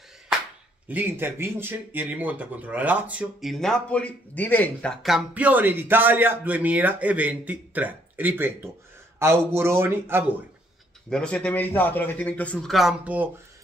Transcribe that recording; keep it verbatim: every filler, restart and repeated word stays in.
L'Inter vince in rimonta contro la Lazio, il Napoli diventa campione d'Italia duemilaventitré. Ripeto, auguroni a voi. Ve lo siete meritato, l'avete vinto sul campo.